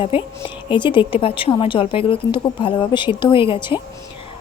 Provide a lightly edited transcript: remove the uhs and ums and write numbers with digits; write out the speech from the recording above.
যাবে। এই যে দেখতে পাচ্ছ আমার জলপাইগুলো কিন্তু খুব ভালোভাবে সিদ্ধ হয়ে গেছে।